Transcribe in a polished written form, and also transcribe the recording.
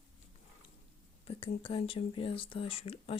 Bakın kancamı biraz daha şöyle.